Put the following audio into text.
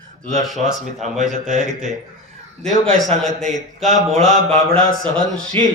तुझा श्वास मी थांबवायच्या तयारीत आहे. देव काय सांगत नाही. इतका भोळा बाबडा सहनशील.